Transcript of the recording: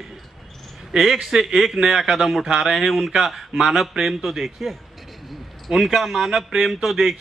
एक से एक नया कदम उठा रहे हैं। उनका मानव प्रेम तो देखिए, उनका मानव प्रेम तो देखिए।